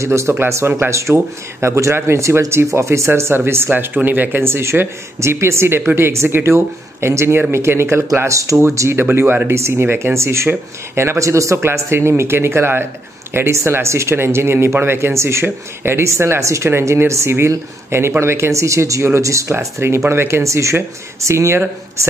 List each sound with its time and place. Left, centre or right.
0.0 s speech: right